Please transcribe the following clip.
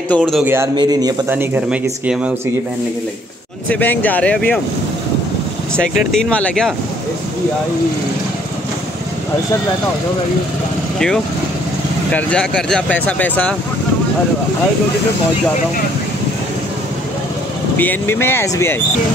तोड़ दोगे यार, मेरी नहीं है, पता नहीं घर में किसकी है, मैं उसी की पहनने के लिए। कौन से बैंक जा रहे हैं अभी हम? सेक्टर 3 वाला क्या? SBI। Harshad Mehta हो जाओ मेरी। क्यों? कर्जा कर्जा पैसा पैसा। हर 2 दिन में पहुंच जाता हूँ। PNB में या SBI?